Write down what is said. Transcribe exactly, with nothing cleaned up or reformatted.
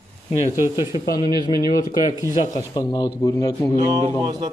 Nie, to, to się panu nie zmieniło, tylko jakiś zakaz pan ma odgórny, jak mówił Ingerlanda. No, można.